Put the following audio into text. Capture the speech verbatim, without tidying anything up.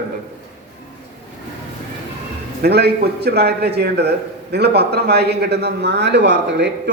നിങ്ങൾ ഈ കൊച്ചു പ്രായത്തിൽ ചെയ്യേണ്ടത്, നിങ്ങൾ പത്രം വായിക്കാൻ കിട്ടുന്ന നാല് വാർത്തകൾ ഏറ്റവും.